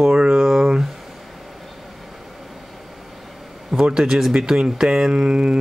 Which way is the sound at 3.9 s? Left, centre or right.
Centre.